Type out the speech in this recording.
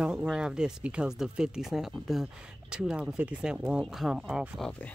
Don't grab this because the 50 cent, the $2.50 won't come off of it.